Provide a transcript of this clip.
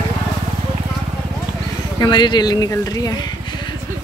ये हमारी रैली निकल रही है।